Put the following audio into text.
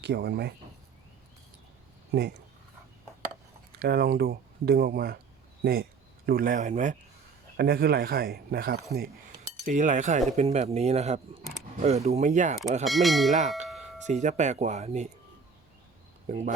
เกี่ยวกันไหม นี่ แล้วลองดูดึงออกมา นี่หลุดแล้วเห็นไหม อันนี้คือไหลไข่นะครับ นี่ สีไหลไข่จะเป็นแบบนี้นะครับ ดูไม่ยากนะครับ ไม่มีราก สีจะแปลกกว่านี่ หนึ่งใบ